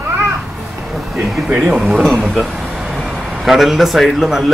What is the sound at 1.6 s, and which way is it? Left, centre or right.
A man's voice, centre.